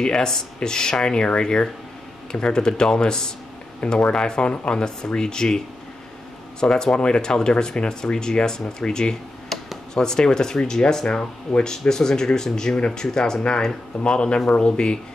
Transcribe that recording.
3GS is shinier right here compared to the dullness in the word iPhone on the 3G. So that's one way to tell the difference between a 3GS and a 3G. So let's stay with the 3GS now, which this was introduced in June of 2009. The model number will be